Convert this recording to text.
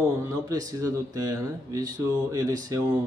não precisa do terra, né? Visto ele ser um